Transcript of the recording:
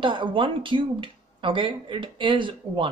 1 cubed, okay, it is 1.